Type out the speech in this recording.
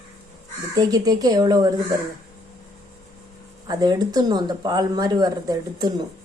இது தேய்க்க தேய்க்க எவ்வளோ வருது பாருங்கள். அதை எடுத்துடணும், அந்த பால் மாதிரி வர்றதை எடுத்துடணும்.